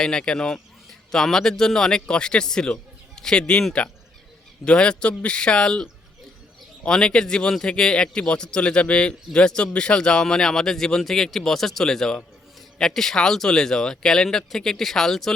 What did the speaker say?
না কেন, তো আমাদের জন্য অনেক কষ্টের ছিল সে দিনটা। 2024 সাল অনেকের জীবন থেকে একটি বছর চলে যাবে। 2024 সাল যাওয়া মানে আমাদের জীবন থেকে একটি বছর চলে যাওয়া, একটি সাল চলে যাওয়া, ক্যালেন্ডার থেকে একটি সাল চলে।